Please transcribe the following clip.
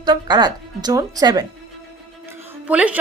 Karat, Zone 7. Police.